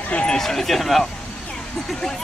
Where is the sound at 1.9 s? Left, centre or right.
Centre.